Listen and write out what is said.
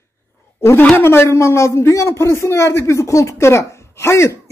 Oradan hemen ayrılman lazım. Dünyanın parasını verdik bizi koltuklara. Hayır.